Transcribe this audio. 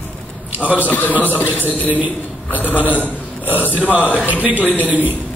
Our subject, మన subjects అయితేనేమి, లేకపోతే మన సినిమా టెక్నిక్లు అయితేనేమి.